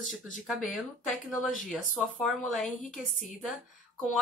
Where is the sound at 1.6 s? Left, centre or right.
Centre.